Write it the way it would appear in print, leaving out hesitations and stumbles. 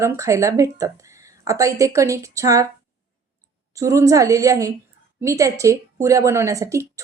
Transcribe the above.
खायला भेटतात. आता इथे कणिक छान चुरून झालेली आहे. मी त्याचे पुऱ्या बनवण्यासाठी.